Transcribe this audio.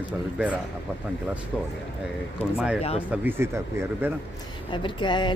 Ribera ha fatto anche la storia. Come mai questa visita qui a Ribera? Perché